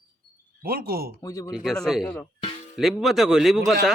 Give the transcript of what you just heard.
বলকো। ওই যে ঠিক আছে। লেবু পাতা কই? লেবু পাতা।